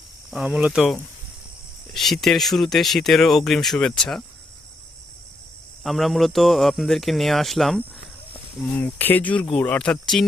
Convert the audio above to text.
মূলত শীতের শুরুতে শীতেরও অগ্রিম শুভেচ্ছা। আমরা মূলত আপনাদেরকে নিয়ে আসলাম খেজুর গুড়, অর্থাৎ চিনি।